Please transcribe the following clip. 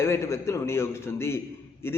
Private వ్యక్తులు వినియోగిస్తుంది. ఇది.